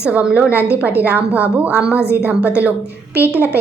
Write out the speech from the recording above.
ఉత్సవంలో నందిపాటి రాంబాబు, అమ్మాజీ దంపతులు పీటలపై.